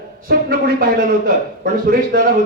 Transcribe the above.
स्वप्न कोणी पाहिलं नव्हतं, पण सुरेश दादा.